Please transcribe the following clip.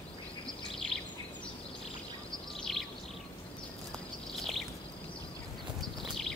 (no speech)